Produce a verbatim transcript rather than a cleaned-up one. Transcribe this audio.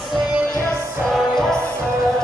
Yes, sir, yes, sir.